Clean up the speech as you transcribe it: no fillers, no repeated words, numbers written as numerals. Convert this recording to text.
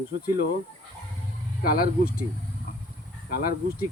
অংশ ছিল কালার গোষ্ঠী। কালার গোষ্ঠী।